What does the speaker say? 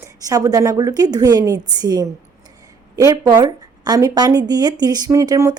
সাবুদানাগুলোকে ধুয়ে নিচ্ছি। এরপর আমি পানি দিয়ে 30 মিনিটের মতো।